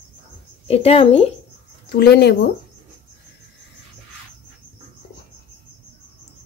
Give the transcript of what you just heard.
এটা আমি তুলে নেব।